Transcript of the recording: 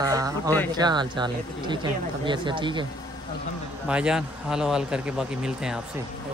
और क्या हाल चाल है? ठीक है, तबीयत से ठीक है भाईजान? हाल वाल करके बाकी मिलते हैं आपसे।